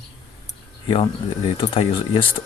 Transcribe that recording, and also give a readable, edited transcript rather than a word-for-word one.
I on tutaj jest.